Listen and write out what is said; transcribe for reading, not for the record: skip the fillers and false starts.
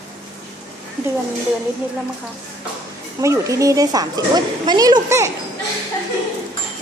เดือนเดือนนิดๆแล้วมั้งคะ มาอยู่ที่นี่ได้30อุ้ยมานี่ลูกเต้